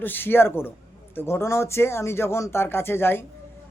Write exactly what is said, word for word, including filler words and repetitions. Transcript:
একটু শেয়ার করো। তো ঘটনা হচ্ছে, আমি যখন তার কাছে যাই।